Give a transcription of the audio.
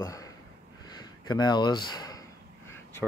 The canal is.